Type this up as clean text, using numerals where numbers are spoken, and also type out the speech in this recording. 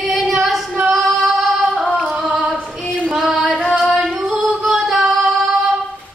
Immár a nyugodalom.